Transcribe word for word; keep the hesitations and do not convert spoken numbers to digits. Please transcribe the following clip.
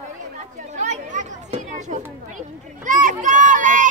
Let's go!